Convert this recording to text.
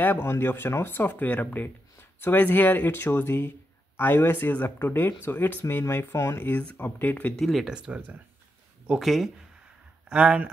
Tap on the option of software update. So guys, here it shows the iOS is up to date, so it's mean my phone is update with the latest version. Okay, and